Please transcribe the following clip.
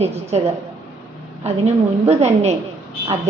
രചിച്ചത്. അതിനു മുൻപ് തന്നെ.